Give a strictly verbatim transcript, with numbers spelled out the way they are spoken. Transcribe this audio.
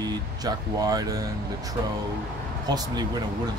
Jack Wyden, Latrell, possibly win a wooden.